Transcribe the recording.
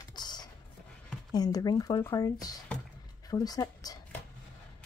And the ring photo cards, photo set.